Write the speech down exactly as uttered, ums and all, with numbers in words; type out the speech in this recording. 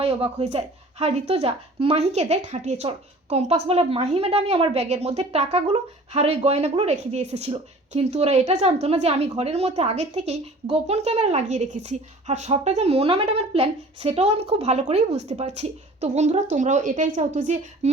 অবাক হয়ে যায়। আর ঋতজা মাহিকে দেয় ঠাঁটিয়ে চড়। কম্পাস বলে, মাহি ম্যাডামই আমার ব্যাগের মধ্যে টাকাগুলো আর ওই গয়নাগুলো রেখে দিয়ে এসেছিলো, কিন্তু ওরা এটা জানতো না যে আমি ঘরের মধ্যে আগের থেকেই গোপন ক্যামেরা লাগিয়ে রেখেছি, আর সবটা যে মোনা ম্যাডামের প্ল্যান সেটাও আমি খুব ভালো করেই বুঝতে পারছি। তো বন্ধুরা, তোমরাও এটাই চাও তো যে।